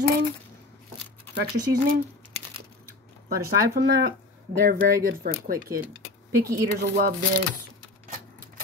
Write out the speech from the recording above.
For extra seasoning. But aside from that, they're very good for a quick kid. Picky eaters will love this.